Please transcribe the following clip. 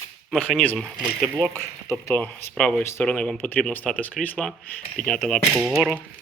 Механізм мультиблок, тобто з правої сторони вам потрібно встати з крісла, підняти лапку вгору.